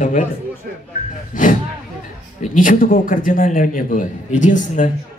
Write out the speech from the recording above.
Там это. Ничего такого кардинального не было. Единственное,